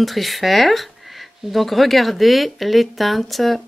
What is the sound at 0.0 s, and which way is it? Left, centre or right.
Speech, centre.